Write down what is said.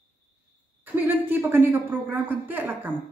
Khmih lynti ba kane ka program kan teh lakam.